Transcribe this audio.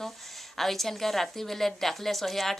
ଆଉ ଇଛେନକା ରାତି ବେଲେ ଡାକଲେ 108।